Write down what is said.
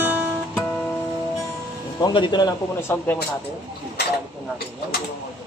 So hanggang dito na lang po muna yung sound demo natin. Balik na natin yan.